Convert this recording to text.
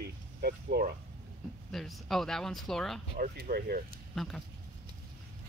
That's Flora. There's, oh, that one's Flora? Archie's right here. Okay.